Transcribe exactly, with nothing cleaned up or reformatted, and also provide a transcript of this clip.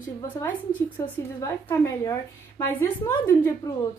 Você vai sentir que seus cílios vai ficar melhor, mas isso não é de um dia pro outro.